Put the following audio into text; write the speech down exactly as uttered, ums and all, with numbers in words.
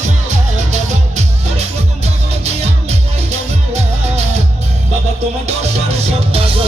মেলা বাবা, হরেক রকম পাগল দিয়া মিলাইছো মেলা। বাবা, তোমার দরবারে সব পাগল।